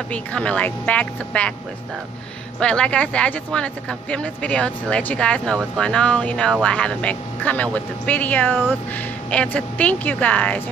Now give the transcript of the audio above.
Be coming like back to back with stuff. But like I said, I just wanted to come film this video to let you guys know what's going on, you know, I haven't been coming with the videos, and to thank you guys.